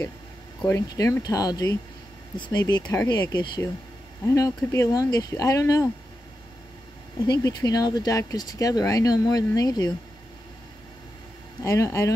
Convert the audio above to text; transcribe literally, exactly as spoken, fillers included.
According to dermatology, this may be a cardiac issue. I don't know, it could be a lung issue. I don't know. I think between all the doctors together, I know more than they do. I don't, I don't.